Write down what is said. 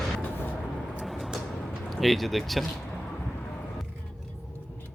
এই যে দেখছেন।